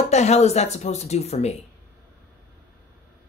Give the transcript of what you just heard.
What the hell is that supposed to do for me?